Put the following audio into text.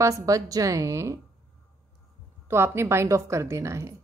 पास बच जाएं तो आपने बाइंड ऑफ कर देना है।